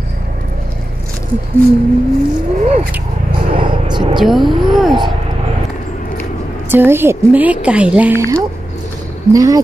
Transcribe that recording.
สุดยอด เจอเห็ดแม่ไก่แล้ว น่า